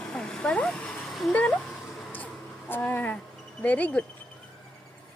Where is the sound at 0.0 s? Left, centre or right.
Centre.